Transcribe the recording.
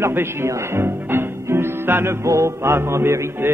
Norvégien. Tout ça ne vaut pas en vérité.